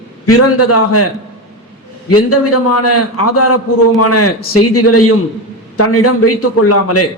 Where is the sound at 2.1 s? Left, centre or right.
Left.